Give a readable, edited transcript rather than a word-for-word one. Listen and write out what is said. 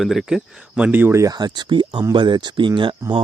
வந்திருக்கு. வண்டியுடைய HP 50 HPங்க.